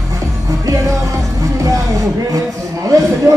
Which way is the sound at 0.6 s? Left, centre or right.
Right.